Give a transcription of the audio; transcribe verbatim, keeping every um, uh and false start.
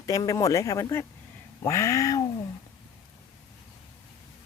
เต็มไปหมดเลยค่ะเพื่อนๆ ว้าว